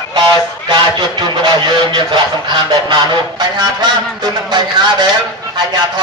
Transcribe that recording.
តើការជួបជុំរបស់យើងមានសារៈសំខាន់បែបណានោះបញ្ហាខ្លះគឺនឹងបញ្ហាដែលអាជ្ញាធរ។